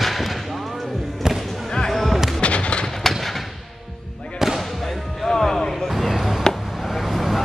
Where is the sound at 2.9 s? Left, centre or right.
Centre.